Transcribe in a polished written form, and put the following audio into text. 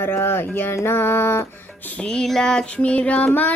Narayana Sri Lakshmi Ramana.